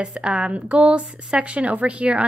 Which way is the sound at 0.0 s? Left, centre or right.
Right.